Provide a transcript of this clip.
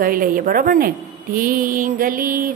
ગાઈ લઈએ, બરોબર ને? ઢીંગલી.